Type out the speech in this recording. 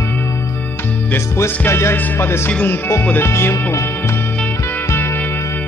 Después que hayáis padecido un poco de tiempo,